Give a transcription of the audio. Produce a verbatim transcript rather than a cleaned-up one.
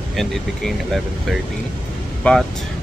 And it became eleven thirty. But